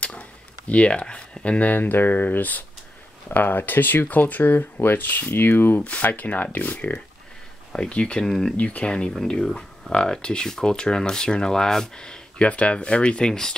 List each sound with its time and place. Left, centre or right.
0.0 s a sound: left
1.7 s speech: left
5.8 s speech: left
7.9 s speech: left
8.5 s speech: left
13.3 s speech: centre